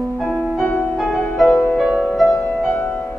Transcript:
(no speech)